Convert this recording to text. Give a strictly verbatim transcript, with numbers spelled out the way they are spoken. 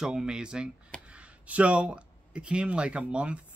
So amazing. So it came like a month.